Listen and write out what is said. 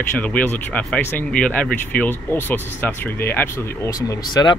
The wheels are facing. We got average fuels, all sorts of stuff through there. Absolutely awesome little setup.